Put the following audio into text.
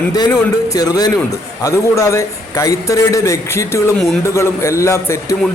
വൻതേനും ഉണ്ട്, ചെറുതേനും ഉണ്ട്. അതുകൂടാതെ കൈത്തറിയുടെ ബെഡ്ഷീറ്റുകളും മുണ്ടുകളും എല്ലാം സെറ്റ് മുണ്ട്.